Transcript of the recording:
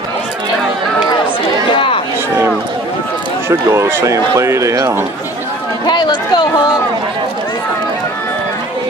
Same, should go the same play to him. Okay, let's go, Holt.